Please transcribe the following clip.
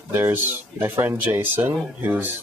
There's my friend Jason, who's